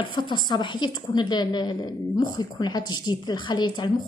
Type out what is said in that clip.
الفترة الصباحية تكون المخ يكون عاد جديد، الخلايا تاع المخ.